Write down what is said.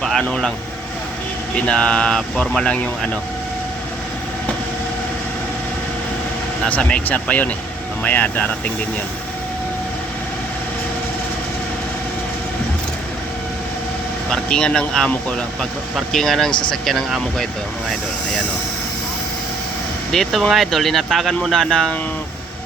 Paano lang, pinaporma lang yung ano. Nasa mixer pa yun eh. Mamaya darating din yun. Parkingan ng amo ko, parkingan ng sasakyan ng amo ko ito, mga idol. Ayan o. Dito mga idol, linatagan mo na ng